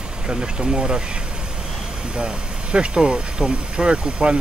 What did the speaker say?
Kad nešto moraš da sve što čoveku padne.